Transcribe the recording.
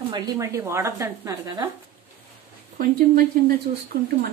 మళ్ళీ మళ్ళీ వాడద్దు అంటున్నారు కదా, కొంచెం కొంచెంగా చూసుకుంటూ.